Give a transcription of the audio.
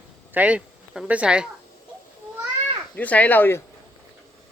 ใส่มันไปใส่ อยู่ใส่เราอยู่